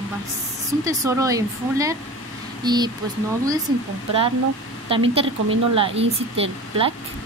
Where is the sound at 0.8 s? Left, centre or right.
Centre.